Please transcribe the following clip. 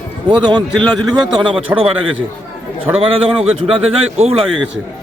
ও তখন চিল্লাচিল্লি করে, তখন আবার ছোটো ভাইটা গেছে। ছোটো ভাইটা যখন ওকে ছুটাতে যায়, ও লাগে গেছে।